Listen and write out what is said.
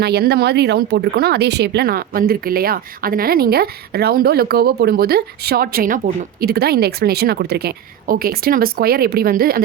நான் எந்த மாதிரி ரவுண்ட் போட்டிருக்கனோ அதே ஷேப்பில் நான் வந்திருக்கு இல்லையா? அதனால் நீங்கள் ரவுண்டோ இல்லை கர்வோ போடும்போது ஷார்ட் செயினாக போடணும். இதுக்கு தான் இந்த எக்ஸ்ப்ளனேஷன் நான் கொடுத்துருக்கேன். ஓகே, நெக்ஸ்ட்டு நம்ம ஸ்கொயர் எப்படி வந்து அந்த